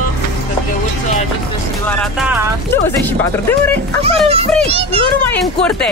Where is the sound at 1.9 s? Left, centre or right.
Centre.